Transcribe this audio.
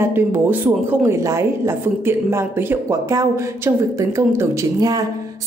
Tuyên bố xuồng không người lái là phương tiện mang tới hiệu quả cao trong việc tấn công tàu chiến Nga.